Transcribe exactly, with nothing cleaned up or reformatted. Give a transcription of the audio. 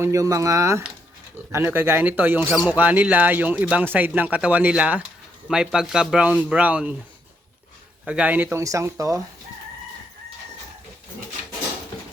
Yung mga ano, kagaya nito, yung sa mukha nila, yung ibang side ng katawan nila, may pagka brown brown. Kagaya nitong isang to.